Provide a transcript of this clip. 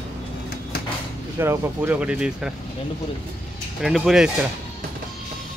ఇక్కడ ఒక పూరి, ఒకటి ఇడ్లీ తీసుకురా. రెండు పూరి. రెండు పూరి తీసుకురా.